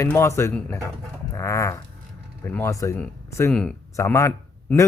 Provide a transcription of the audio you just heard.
เป็นหม้อซึ้งนะครับ เป็นหม้อซึ้งซึ่งสามารถ